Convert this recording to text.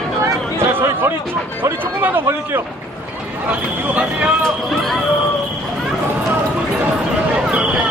자, 저희 거리 조금만 더 벌릴게요. 뒤로 가세요.